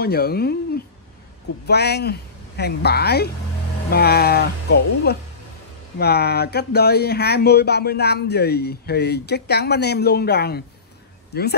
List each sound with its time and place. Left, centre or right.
0.0 s speech: left
1.7 s speech: left